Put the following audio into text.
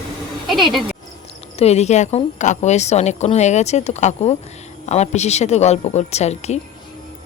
এটা এটা। তো এদিকে এখন কাকু এসে অনেকক্ষণ হয়ে গেছে, তো কাকু আমার পিসির সাথে গল্প করছে আর কি।